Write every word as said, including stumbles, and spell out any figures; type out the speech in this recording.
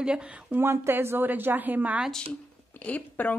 Uma tesoura de arremate e pronto.